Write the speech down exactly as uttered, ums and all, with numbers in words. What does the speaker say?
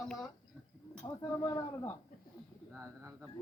ஆமா. அவசரமான ஆளுதான்.